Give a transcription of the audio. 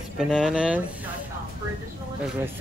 Bananas. There's my